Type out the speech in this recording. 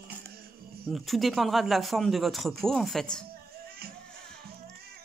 Donc, tout dépendra de la forme de votre pot en fait.